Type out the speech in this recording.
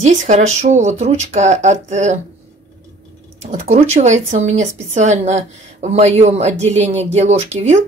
Здесь хорошо вот ручка откручивается у меня специально в моем отделении, где ложки, вилки.